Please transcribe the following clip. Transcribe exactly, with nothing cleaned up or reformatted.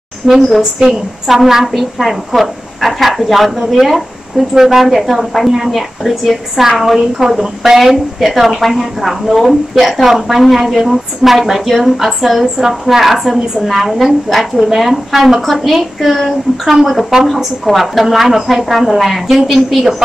Mangosteen ផ្សំឡើងពីផ្លែមង្ឃុត។ អត្ថប្រយោជន៍របស់វាគឺជួយបានទាក់ទងបញ្ហាអ្នកដូចជាខ្សោយ ខូចលំពែង ទាក់ទងបញ្ហាក្រោមនោម ទាក់ទងបញ្ហាយើងស្បែករបស់យើងអត់សូវស្រស់ថ្លា អត់សូវមានសំណើមហ្នឹង គឺអាចជួយបាន។ ហើយមង្ឃុតនេះគឺក្នុងមួយកំប៉ុងហុកសិបគ្រាប់ តម្លៃម្ភៃប្រាំដុល្លារ យើងទិញពីរកំប៉ុង។